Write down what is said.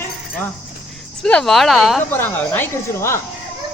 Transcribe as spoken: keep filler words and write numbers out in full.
வா. ஸ்மிதா, வாடா. எங்க போறாங்க? நாய் கடிச்சிரும், வா.